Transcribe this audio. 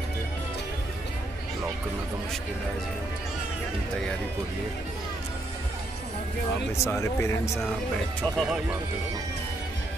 Blog करना तो मुश्किल है जी, अपनी तैयारी पूरी है। यहाँ पे सारे पेरेंट्स हैं, बैठ चुके हैं। अब आप देखो।